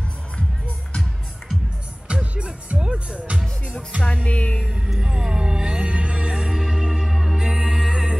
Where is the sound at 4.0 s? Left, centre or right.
Left.